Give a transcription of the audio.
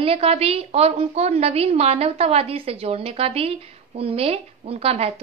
का भी और उनको नवीन मानवतावादी से जोड़ने का भी उनमें उनका महत्व।